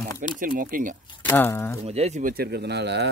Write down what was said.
Pencil மொக்கிங்க. உங்க JCB வச்சிருக்கிறதுனால.